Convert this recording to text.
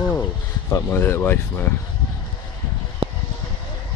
But my wife, my.